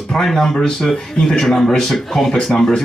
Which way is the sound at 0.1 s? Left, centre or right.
Centre.